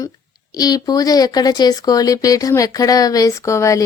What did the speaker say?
ఈ పూజ ఎక్కడ చేసుకోవాలి, పీఠం ఎక్కడ వేసుకోవాలి?